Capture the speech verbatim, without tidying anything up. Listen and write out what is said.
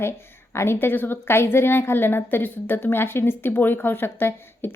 आहे. आणि त्याच्यासोबत काही जरी नाही खाल्लं ना तरीसुद्धा तुम्ही अशी नुसती पोळी खाऊ शकताय.